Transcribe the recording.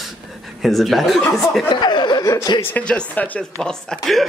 Is it bad? Jason just touched his ball sack.